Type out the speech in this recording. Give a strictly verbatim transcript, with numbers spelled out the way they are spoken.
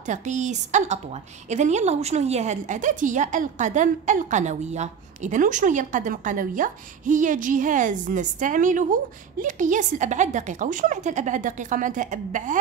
تقيس الأطوال. إذا يلا وشنو هي هذه الأداة؟ هي القدم القنوية. إذا وشنو هي القدم القنوية؟ هي جهاز نستعمله لقياس الأبعاد دقيقة. وشنو معناتها الأبعاد دقيقة؟ معناتها أبعاد.